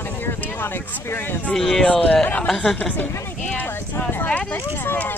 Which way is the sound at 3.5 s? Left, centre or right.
Left.